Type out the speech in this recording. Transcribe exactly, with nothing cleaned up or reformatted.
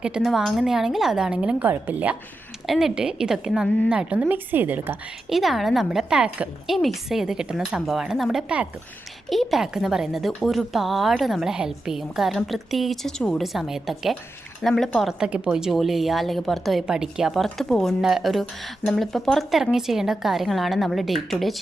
മാർക്കറ്റിൽ നിന്ന് വാങ്ങുന്നതാണെങ്കിൽ അതാണെങ്കിലും കുഴപ്പമില്ല. എന്നിട്ട് ഇതൊക്കെ നന്നായിട്ടൊന്ന് മിക്സ് ചെയ്തെടുക്കുക. ഇതാണ് നമ്മുടെ പാക്ക്. ഈ മിക്സ് ചെയ്ത് കിട്ടുന്ന സംഭവമാണ് നമ്മുടെ പാക്ക്. ഈ പാക്ക് എന്ന് പറയുന്നത് ഒരുപാട് നമ്മളെ ഹെൽപ്പ് ചെയ്യും. കാരണം പ്രത്യേകിച്ച് ചൂട് സമയത്തൊക്കെ നമ്മൾ പുറത്തൊക്കെ പോയി ജോലി ചെയ്യുക, അല്ലെങ്കിൽ പുറത്ത് പോയി പഠിക്കുക, പുറത്ത് പോകുന്ന ഒരു നമ്മളിപ്പോൾ പുറത്തിറങ്ങി ചെയ്യേണ്ട കാര്യങ്ങളാണ് നമ്മൾ day to day.